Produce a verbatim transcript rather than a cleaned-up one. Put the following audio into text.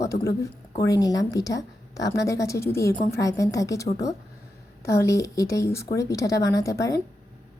কতগুলো করে নিলাম পিঠা। তো আপনাদের কাছে যদি এরকম ফ্রাই প্যান থাকে ছোট, তাহলে এটা ইউজ করে পিঠাটা বানাতে পারেন।